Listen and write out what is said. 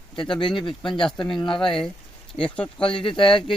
त्याचा बेनिफिट पण जास्त मिळणार आहे. एक्सपोर्ट क्वालिटी तयार केली.